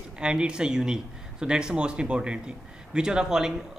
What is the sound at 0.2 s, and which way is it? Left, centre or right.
Speech, centre.